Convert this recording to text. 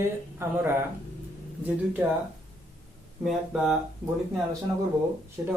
আমরা যে দুইটা ম্যাথ বা গণিত নিয়ে আলোচনা করব সেটা।